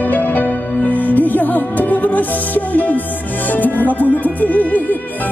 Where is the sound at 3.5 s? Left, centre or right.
Left.